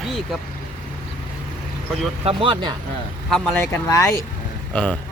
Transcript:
พี่กับ เขายุทธ คำมอดเนี่ยทำอะไรกันไว้ เออ